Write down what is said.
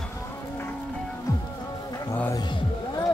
Ay.